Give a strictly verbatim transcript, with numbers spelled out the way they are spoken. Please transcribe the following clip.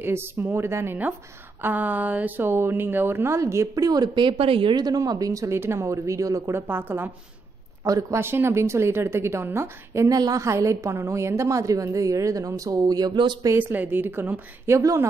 Is more than enough. So நீங்கள் ஒரு நாள் எப்படி ஒரு பேப்பரை எழுதணும் அப்படின்னு சொல்லிட்டு நம்ம ஒரு வீடியோவில் கூட பார்க்கலாம். ஒரு கொஷின் அப்படின்னு சொல்லிட்டு எடுத்துக்கிட்டோம்னா என்னெல்லாம் ஹைலைட் பண்ணணும், எந்த மாதிரி வந்து எழுதணும், ஸோ எவ்வளோ ஸ்பேஸில் இது இருக்கணும், எவ்வளோ.